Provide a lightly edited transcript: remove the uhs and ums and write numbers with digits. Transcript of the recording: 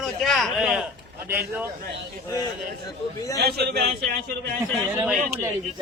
80 રૂપિયા, 80, 80 રૂપિયા, 80, 80.